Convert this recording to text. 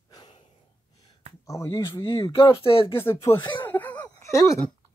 I'm gonna use for you. Go upstairs, get some pussy. He was.